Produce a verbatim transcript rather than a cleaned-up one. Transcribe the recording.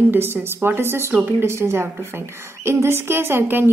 Distance. What is the sloping distance I have to find? In this case, I can